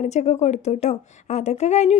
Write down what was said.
കാണിച്ചൊക്കെ കൊടുത്തു കേട്ടോ. അതൊക്കെ കഴിഞ്ഞ്.